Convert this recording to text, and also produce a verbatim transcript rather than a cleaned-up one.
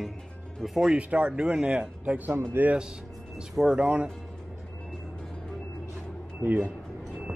Before you start doing that, take some of this and squirt on it. Here.